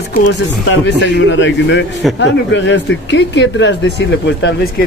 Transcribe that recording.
Cosas, tal vez hay una reacción, ¿no? Jan ukax, ¿qué querrás decirle? Pues tal vez que